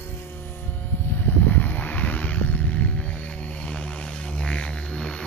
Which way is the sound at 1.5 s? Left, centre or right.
Left.